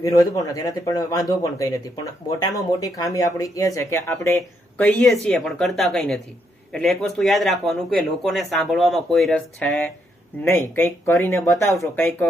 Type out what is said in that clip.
વિરોધ પણ નથી, એનાથી પણ વાંધો પણ કંઈ નથી. પણ મોટામાં મોટી ખામી આપણી એ છે કે આપણે કહીએ છીએ પણ કરતા કંઈ નથી. એટલે એક વસ્તુ યાદ રાખવાનું કે લોકોને સાંભળવામાં કોઈ રસ છે નહીં. કંઈક કરીને બતાવશો, કંઈક.